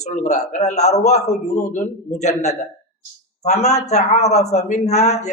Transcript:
சொல்கிறார்கள், அல் அர்வாஹு ஜுனூதுன் முஜன்னதா ஃபமா தஆரஃப மின்ஹா.